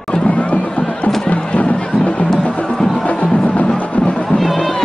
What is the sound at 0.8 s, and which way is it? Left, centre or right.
Music, centre.